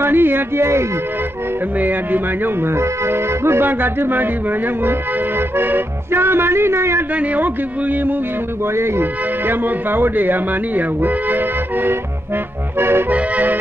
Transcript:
Mani ya die eme ya di manyama gubanga ti madi manyamu samani na ya tani okifuyi mu wi boye ya mo fa ode ya mani ya we.